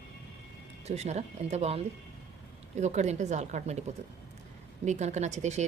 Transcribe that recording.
చూసినారా ఎంత బాగుంది? ఇది ఒక్కటి తింటే చాలు, కడుపు నిండిపోతుంది. మీకు కనుక నచ్చితే షేర్.